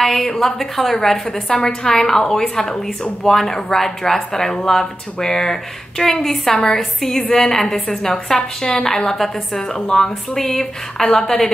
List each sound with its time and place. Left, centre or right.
0.0 s a woman's voice: centre
1.5 s speech: centre